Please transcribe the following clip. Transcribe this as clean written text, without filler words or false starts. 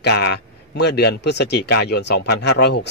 กา เมื่อเดือนพฤศจิกายน